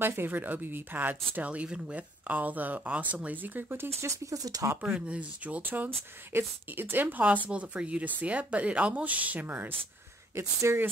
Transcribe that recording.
My favorite OBB pad still, even with all the awesome Lazy Creek Boutiques, just because the topper and these jewel tones, it's impossible for you to see it, but it almost shimmers. It's